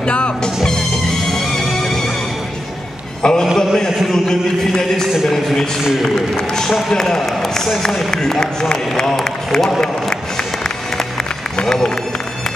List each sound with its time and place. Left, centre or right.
0.0 s speech: left
0.7 s music: centre
3.2 s a man's voice: centre
5.1 s a sound: centre
6.0 s a man's voice: centre